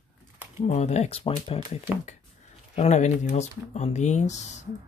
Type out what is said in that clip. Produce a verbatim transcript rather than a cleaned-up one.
Well, the X Y pack, I think. I don't have anything else on these.